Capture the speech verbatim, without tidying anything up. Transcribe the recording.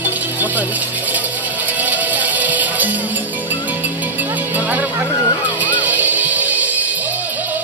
ବସ ହେଲେ। ଆଗରେ ଆଗରେ।